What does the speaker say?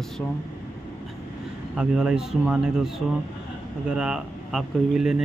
दोस्तों आगे वाला स्क्रू मारने दोस्तों, अगर आप कभी भी लेने।